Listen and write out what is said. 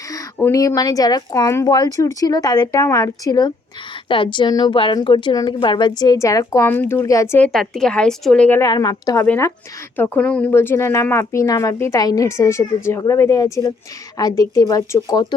উনি মানে যারা কম বল ছুটছিল তাদেরটা মারছিল, তার জন্য বারণ করছিল ওনাকে বারবার যে যারা কম দূর গেছে তার থেকে হাইয়েস্ট চলে গেলে আর মাপতে হবে না। তখনও উনি বলছিল না মাপি না মাপি, তাই নিয়ে হেড স্যারের সাথে ঝগড়া বেঁধে গেছিলো। আর দেখতেই পাচ্ছ কত।